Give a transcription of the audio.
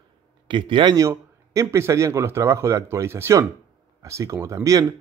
Que este año empezarían con los trabajos de actualización, así como también